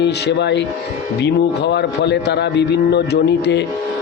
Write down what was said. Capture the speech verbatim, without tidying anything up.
সেবায় বিমুখ হওয়ার ফলে তারা বিভিন্ন যোনিতে।